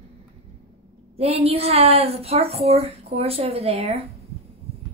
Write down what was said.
Then you have the parkour course over there.